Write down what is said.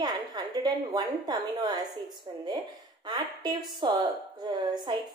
And 101 amino acids வந்து active site.